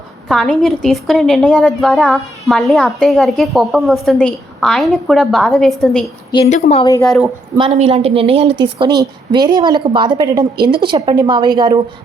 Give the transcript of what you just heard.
కానీ మీరు తీసుకునే నిర్ణయాల ద్వారా మళ్ళీ అత్తయ్య గారికి కోపం వస్తుంది, ఆయనకు కూడా బాధ వేస్తుంది. ఎందుకు మావయ్య గారు మనం ఇలాంటి నిర్ణయాలు తీసుకొని వేరే వాళ్ళకు బాధ పెట్టడం ఎందుకు చెప్పండి మావయ్య గారు?